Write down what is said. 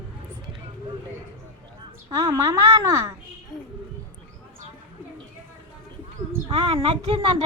మామాను నచ్చిందంట.